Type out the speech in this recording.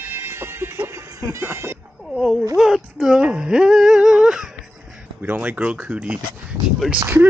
Oh, what the hell? We don't like girl cooties. She likes cooties.